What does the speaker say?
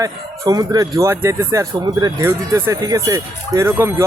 সমুদ্রের জোয়ার যাইতেছে আর সমুদ্রের ঢেউ দিতেছে, ঠিক আছে? এরকম।